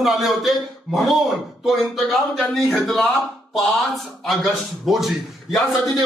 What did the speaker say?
आले होते, म्हणून तो इंतकाम त्यांनी घेतला 5 ऑगस्ट रोजी. यासाठी ते.